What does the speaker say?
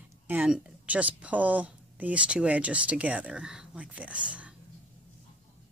And just pull these two edges together like this.